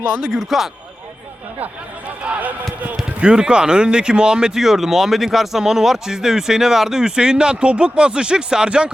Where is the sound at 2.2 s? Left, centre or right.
Right.